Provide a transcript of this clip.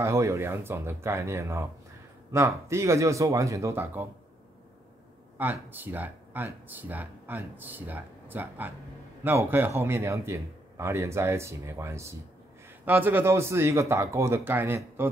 会有两种的概念哦。那第一个就是说完全都打勾，按起来，按起来，按起来，再按。那我可以后面两点把它连在一起，没关系。那这个都是一个打勾的概念，都。